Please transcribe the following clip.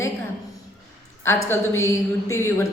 नाही का, आजकाल तुम्ही टीव्हीवर.